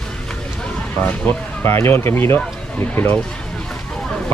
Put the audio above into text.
ปลากดปลาย้อนก็มีเนาะนี่พี่น้อง